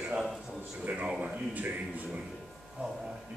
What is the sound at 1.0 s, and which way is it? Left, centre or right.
Speech, centre.